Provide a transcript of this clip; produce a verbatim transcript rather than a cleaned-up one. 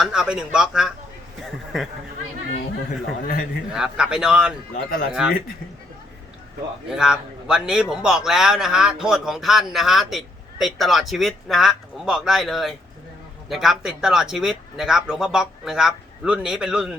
เอาไปหนึ่งบล็อกฮะ โอ้ยร้อนเลยนี่ นะครับกลับไปนอน ร้อนตลอดชีวิต นะครับ วันนี้ผมบอกแล้วนะฮะโทษของท่านนะฮะติดติดตลอดชีวิตนะฮะผมบอกได้เลยนะครับ ติดตลอดชีวิตนะครับหลวงพ่อบล็อกนะครับ รุ่นนี้เป็นรุ่น